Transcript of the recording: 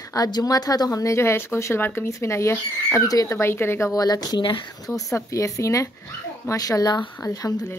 आज जुम्मा था तो हमने जो है इसको शलवार कमीज़ पहनाई है। अभी जो ये तबाही करेगा वो अलग सीन है। तो सब ये सीन है माशाअल्लाह अल्हम्दुलिल्लाह।